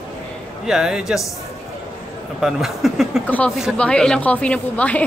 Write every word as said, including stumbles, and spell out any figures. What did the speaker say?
Yeah, it just... Ah, paano ba? Coffee po ba kayo? Ilang coffee na po ba kayo?